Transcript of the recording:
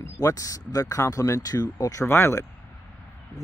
What's the complement to ultraviolet?